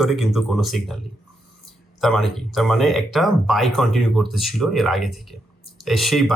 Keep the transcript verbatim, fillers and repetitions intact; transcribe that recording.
কিন্তু কোনো সিগন্যাল নেই। তার মানে কি? তার মানে একটা বাই কন্টিনিউ করতেছিল এর আগে থেকে। সেই।